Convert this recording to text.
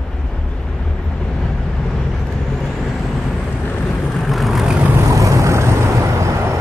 (no speech)